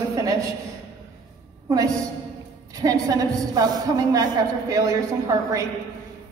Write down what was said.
The finish. When I Transcendence is about coming back after failures and heartbreak.